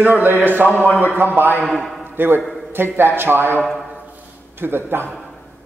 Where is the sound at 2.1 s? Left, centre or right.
Right.